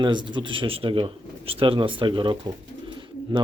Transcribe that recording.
Z 2014 roku. Na